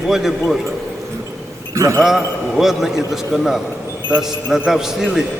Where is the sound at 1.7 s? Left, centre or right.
Right.